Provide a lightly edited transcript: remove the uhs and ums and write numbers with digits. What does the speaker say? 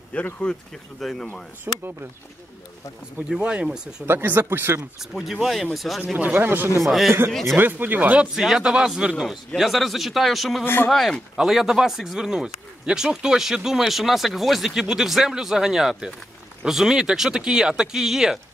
Я рахую, таких людей немає. Все добре. Сподіваємося, що Так і запишемо. Сподіваємося, що немає. Сподіваємося, що немає. Дивіться, І ми сподіваємося. Хлопці, я до вас звернусь. Я зараз зачитаю, що ми вимагаємо, але я до вас їх звернусь. Якщо хтось ще думає, що нас як гвоздики буде в землю заганяти, розумієте, якщо такі є, а такі є.